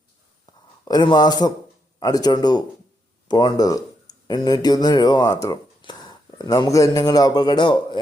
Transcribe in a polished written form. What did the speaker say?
ഒരു മാസം അടച്ചുകൊണ്ട് പോകേണ്ടത് 801 രൂപ മാത്രം. നമുക്ക് എന്തെങ്കിലും അപകടമോ.